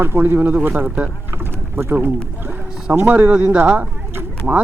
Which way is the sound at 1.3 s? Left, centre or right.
Right.